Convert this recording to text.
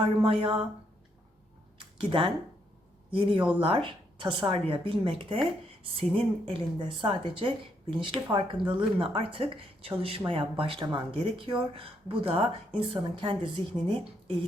Başarmaya giden yeni yollar tasarlayabilmekte senin elinde, sadece bilinçli farkındalığınla artık çalışmaya başlaman gerekiyor. Bu da insanın kendi zihnini